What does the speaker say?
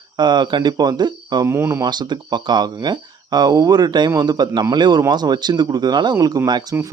கண்டிப்பாக வந்து 3 மாதத்துக்கு பக்கம் ஆகுங்க. ஒவ்வொரு டைம் வந்து நம்மளே ஒரு மாதம் வச்சிருந்து கொடுக்கறதுனால உங்களுக்கு மேக்ஸிமம்.